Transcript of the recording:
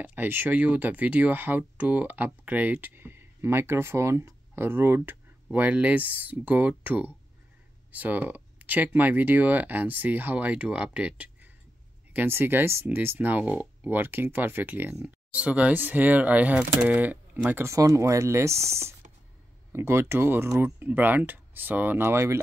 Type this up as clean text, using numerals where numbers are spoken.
I show you the video how to upgrade microphone Rode Wireless Go 2. So check my video and see how I do update. You can see guys, this now working perfectly. And so guys, here I have a microphone wireless Go 2 Rode brand. So now I will